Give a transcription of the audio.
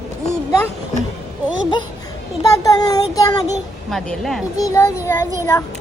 ഇതൊക്കെ മതി. മതിയല്ലേ? 0 0 0.